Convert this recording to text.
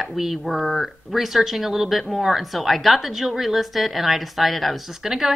We were researching a little bit more, and so I got the jewelry listed, and I decided I was just going to go